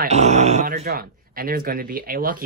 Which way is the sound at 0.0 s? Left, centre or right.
Right.